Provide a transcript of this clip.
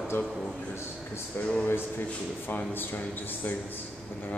Dog walkers, because they're always the people that find the strangest things when they're